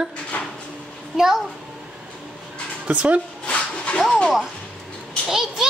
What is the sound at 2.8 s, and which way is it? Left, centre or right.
Speech, right.